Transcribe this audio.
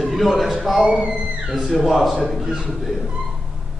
You know what that's called? They said, what? I said, the kiss of death.